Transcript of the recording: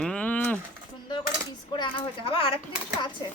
সুন্দর করে পিস করে আনা হয়েছে। আবার আরেকটা জিনিস আছে।